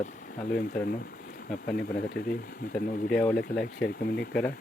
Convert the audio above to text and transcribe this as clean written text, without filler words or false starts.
आलो आहे मित्रांनो पाणी भरण्यासाठी. ते मित्रांनो, व्हिडिओ आवडला तर like, share, comment करा.